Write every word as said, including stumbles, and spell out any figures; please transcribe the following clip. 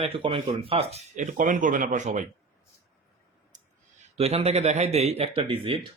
একটু কমেন্ট করবেন ফার্স্ট, একটু কমেন্ট করবেন আপনারা সবাই। তো এখান থেকে দেখাই দেই একটা ডিজিট।